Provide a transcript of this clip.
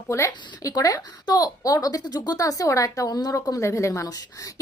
বলে ই করে। তো ওদের তো যোগ্যতা আছে, ওরা একটা অন্যরকম লেভেলের মানুষ।